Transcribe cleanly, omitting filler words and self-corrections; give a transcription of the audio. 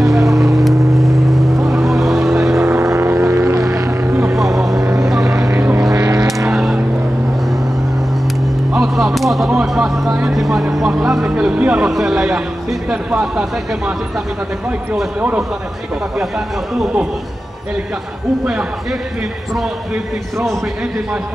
Verran tarkoilla, että eivät kilpailua, mutta siinä oli kilpailu. Aloitetaan tuolta noin, päästetään ensimmäinen lämmittelykierrokselle ja sitten päästään tekemään sitä, mitä te kaikki olette odottaneet, minkä takia tänne on tultu. Eli upea Extreme Pro Drifting Trophy ensimmäistä.